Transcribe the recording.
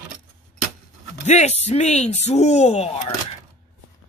This means war!